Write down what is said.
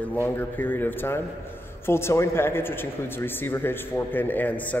A longer period of time. Full towing package, which includes receiver hitch, 4-pin, and 7.